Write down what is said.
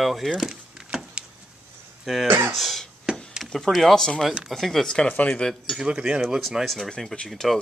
Here, and they're pretty awesome. I think that's kind of funny that if you look at the end, it looks nice and everything, but you can tell